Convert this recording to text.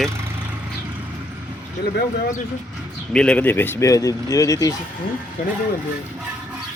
એટલે બે બેવા દેશે. બેલે કદી ભેંસ બે દેવા દેતી છે. ઘણી દઉં.